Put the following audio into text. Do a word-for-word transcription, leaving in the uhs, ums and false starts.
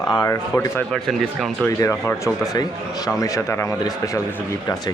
আর forty five percent discount তো ঈদের offer চলতেছেই। শাওমির সাথে আর আমাদের স্পেশাল কিছু গিফট আছে।